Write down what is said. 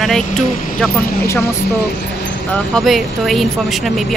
আপনারা একটু যখন এই সমস্ত হবে তো এই ইনফরমেশনটা মেবি।